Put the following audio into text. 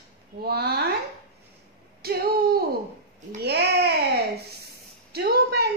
1, 2. Yes, 2.